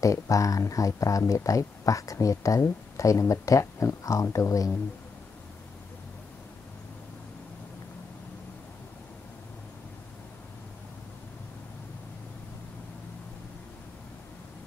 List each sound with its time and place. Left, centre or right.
0.0 s speech: left